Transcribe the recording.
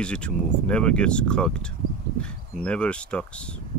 Easy to move, never gets cocked, never stucks.